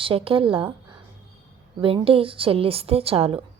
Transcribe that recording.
షెకెల వెండి చెల్లిస్తే చాలు.